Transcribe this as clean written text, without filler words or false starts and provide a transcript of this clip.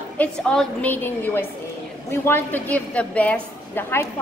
It's all made in USA. We want to give the best, the high